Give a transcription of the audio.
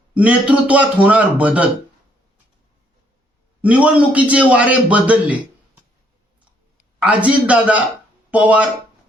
नेतृत्वात होणार बदल. निवडणुकीचे वारे बदलले. अजितदादा पवार.